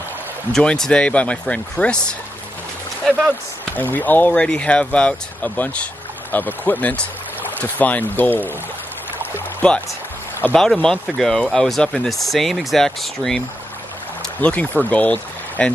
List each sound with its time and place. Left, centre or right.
0.5 s speech: centre
3.7 s speech: left
9.2 s boat: centre
10.5 s speech: centre
14.4 s speech: centre